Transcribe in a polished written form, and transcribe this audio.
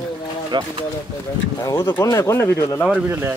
हाँ, वो तो कौन ने वीडियो ले, हमारे वीडियो ले।